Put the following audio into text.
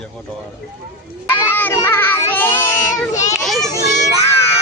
Photo વાળો. મહાદેવ, જય શ્રી રામ.